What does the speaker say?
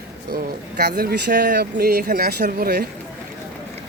তো কাজের বিষয়ে আপনি এখানে আসার পরে।